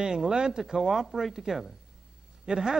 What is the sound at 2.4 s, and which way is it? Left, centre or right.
Speech, centre.